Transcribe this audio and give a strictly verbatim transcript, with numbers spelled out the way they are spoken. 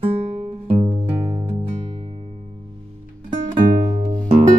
(no speech)